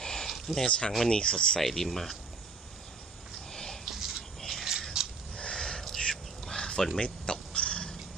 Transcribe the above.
แม่ช้างวันนี้สดใสดีมาก ฝนไม่ตก